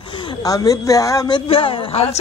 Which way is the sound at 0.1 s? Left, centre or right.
Centre.